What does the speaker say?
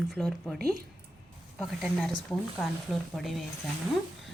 Cornflour పొడి 1.5 spoon cornflour పొడి వేసాను.